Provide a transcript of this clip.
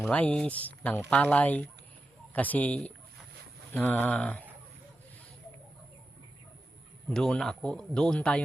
Mais, ng palay, kasi na doon tayo.